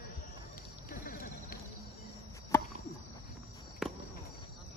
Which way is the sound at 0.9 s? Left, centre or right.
Left.